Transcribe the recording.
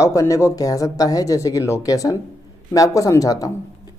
करने को कह सकता है, जैसे कि लोकेशन। मैं आपको समझाता हूँ।